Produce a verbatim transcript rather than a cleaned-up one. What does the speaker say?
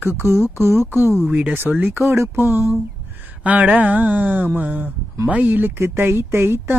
கூ கூ கூவிட சொல்லி கொடுப்போம். அடாமா மயிலுக்கு தை தை.